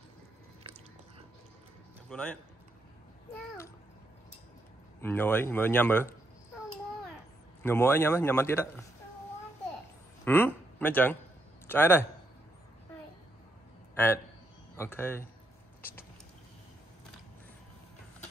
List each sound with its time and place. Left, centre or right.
0.7 s biting: centre
2.0 s speech: centre
5.0 s speech: centre
7.6 s a man's voice: centre
10.2 s a man's voice: centre
13.9 s a man's voice: centre